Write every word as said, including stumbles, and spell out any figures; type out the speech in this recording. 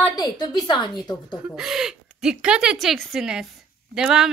Değil. Dur bir saniye topu topu. Dikkat edeceksiniz. Devam.